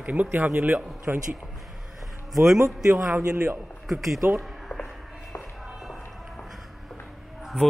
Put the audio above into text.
Cái mức tiêu hao nhiên liệu cho anh chị. Với mức tiêu hao nhiên liệu cực kỳ tốt.